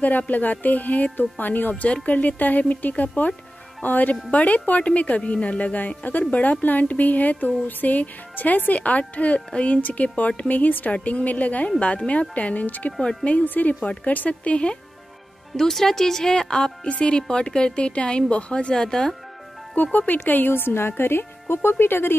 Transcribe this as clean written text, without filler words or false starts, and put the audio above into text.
अगर आप लगाते हैं तो पानी ऑब्जर्व कर लेता है मिट्टी का पॉट, और बड़े पॉट में कभी ना लगाएं। अगर बड़ा प्लांट भी है तो उसे 6 से 8 इंच के पॉट में ही स्टार्टिंग में लगाएं, बाद में आप 10 इंच के पॉट में ही उसे रिपॉट कर सकते हैं। दूसरा चीज़ है, आप इसे रिपॉट करते टाइम बहुत ज़्यादा कोकोपीट का यूज़ ना करें। कोकोपीट अगर